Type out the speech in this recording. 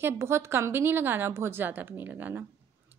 है, बहुत कम भी नहीं लगाना, बहुत ज़्यादा भी नहीं लगाना।